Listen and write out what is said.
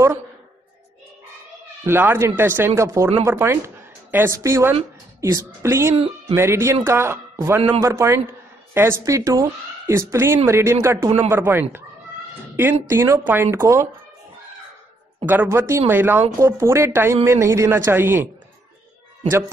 Large intestine का 4 number point, SP1 spleen meridian का 1 number point, SP2 spleen meridian का 2 number point. इन तीनों point को गर्भवती महिलाओं को पूरे टाइम में नहीं देना चाहिए जब।